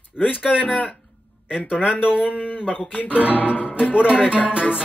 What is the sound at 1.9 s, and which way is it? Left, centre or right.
Speech, left.